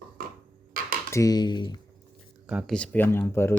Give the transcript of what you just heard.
Di kaki spion yang baru.